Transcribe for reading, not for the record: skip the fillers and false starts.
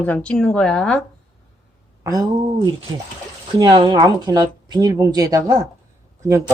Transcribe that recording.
영상 찍는 거야. 아유, 이렇게 그냥 아무렇게나 비닐봉지에다가 그냥.